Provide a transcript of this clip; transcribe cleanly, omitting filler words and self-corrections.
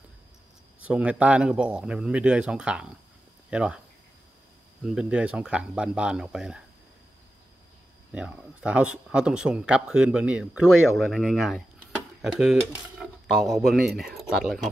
ສົ່ງໃຫ້ຕາຍນັ້ນກໍບໍ່ອອກນີ້ ມັນມີເດືອຍສອງຂ້າງ ເຫັນບໍ່? ມັນເປັນເດືອຍສອງຂ້າງບານໆອອກໄປນະ. ນີ້ເນາະ ຖ້າເຮົາຕ້ອງສົ່ງກັບຄືນເບື້ອງນີ້ ຄລຸຍອອກເລີຍນະ ງ່າຍໆ ກໍຄືຕອກອອກເບື້ອງນີ້ນີ້ ຕັດແລ້ວເຮົາ